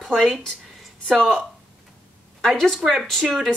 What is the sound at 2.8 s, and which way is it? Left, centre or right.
Speech, centre.